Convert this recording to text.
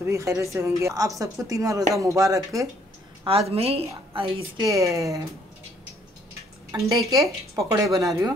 सभी खैरियत से होंगे। आप सबको तीनवा रोज़ा मुबारक। आज मैं इसके अंडे के पकौड़े बना रही हूँ।